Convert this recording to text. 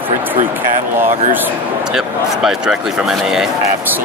Through catalogers. Yep, buy it directly from NAA. Absolutely.